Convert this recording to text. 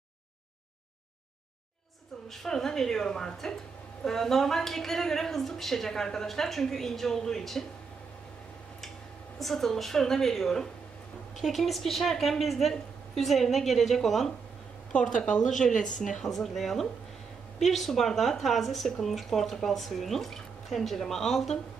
Isıtılmış fırına veriyorum artık. Normal keklere göre hızlı pişecek arkadaşlar. Çünkü ince olduğu için. Isıtılmış fırına veriyorum. Kekimiz pişerken biz de üzerine gelecek olan portakallı jölesini hazırlayalım. 1 su bardağı taze sıkılmış portakal suyunu tencereme aldım.